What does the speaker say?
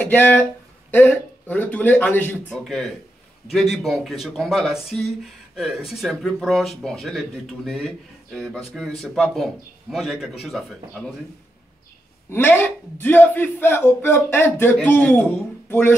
Guerre et retourner en Égypte. Ok. Dieu dit, bon, ok, ce combat-là, si c'est un peu proche, bon, je vais les détourner parce que c'est pas bon. Moi, j'ai quelque chose à faire. Allons-y. Mais Dieu fit faire au peuple un détour pour le